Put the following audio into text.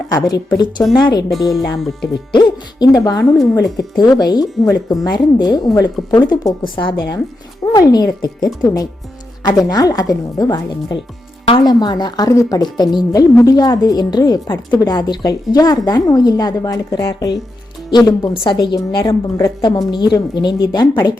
அவர் இப்படி சொன்னார் என்பதையெல்லாம் விட்டுவிட்டு, இந்த வானொலி உங்களுக்கு தேவை, உங்களுக்கு மருந்து, உங்களுக்கு பொழுதுபோக்கு சாதனம், உங்கள் நேரத்துக்கு துணை. அதனால் அதனோடு வாழுங்கள். ஆழமான அறிவு படைத்த நீங்கள் முடியாது என்று படுத்து விடாதீர்கள். யார்தான் நோயில்லாது வாழுகிறார்கள்? எலும்பும் சதையும் நரம்பும் இரத்தமும் நீரும் இணைந்துதான்.